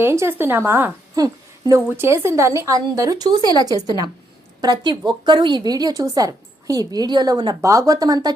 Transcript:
ఏం చేస్తున్నామా? నువ్వు చేసిన దాన్ని అందరూ చూసేలా చేస్తున్నాం. ప్రతి ఒక్కరూ ఈ వీడియో చూశారు. ఈ వీడియోలో ఉన్న భాగోతం అంతా.